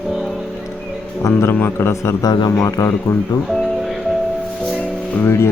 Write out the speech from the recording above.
అందరం అక్కడ సరదాగా మాట్లాడుకుంటూ వీడియో.